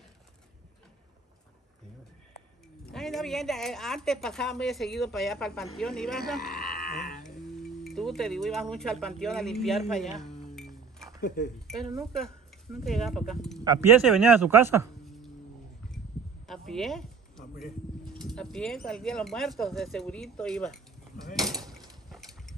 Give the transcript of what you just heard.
Ay, no viene, antes pasaba muy seguido para allá, para el panteón, ibas, ¿no? Tú te digo, ibas mucho al panteón a limpiar para allá. Pero nunca, nunca llegaba para acá. ¿A pie se venía de su casa? A pie. A pie. A pie, al Día de los Muertos, de segurito iba.